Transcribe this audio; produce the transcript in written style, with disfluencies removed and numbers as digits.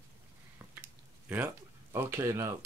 Yeah. Okay, now.